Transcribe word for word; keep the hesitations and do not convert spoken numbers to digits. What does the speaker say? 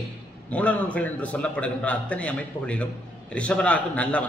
மூல நூல்கள் என்று சொல்லப்படுகின்ற அத்தனை அமைப்புகளிலும் ரிஷபராகு நல்லவன்.